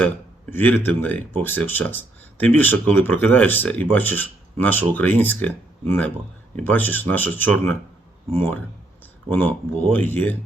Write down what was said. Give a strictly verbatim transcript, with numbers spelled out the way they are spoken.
Вірити в неї повсякчас. Тим більше, коли прокидаєшся і бачиш наше українське небо, і бачиш наше Чорне море. Воно було, є.